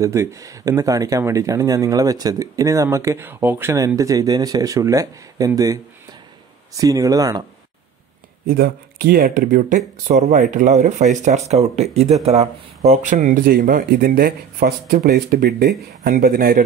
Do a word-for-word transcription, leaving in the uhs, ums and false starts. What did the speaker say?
എന്ന് കാണിക്കാൻ വേണ്ടിയിട്ടാണ് ഞാൻ നിങ്ങളെ വെച്ചത്. ഇനി നമുക്ക് ഓപ്ഷൻ എൻഡ് ചെയ്തതിന് ശേഷമുള്ള എന്ത് സീനുകൾ കാണാം. ഇത് കീ ആട്രിബ്യൂട്ട് സൊർവായിട്ടുള്ള ഒരു five star scout. ഇത് എത്ര ഓപ്ഷൻ എൻഡ് ചെയ്യുമ്പോൾ ഇതിന്റെ first placed bid അൻപതിനായിരം.